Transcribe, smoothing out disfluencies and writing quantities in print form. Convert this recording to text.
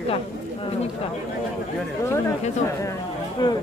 그러니까 지금 계속.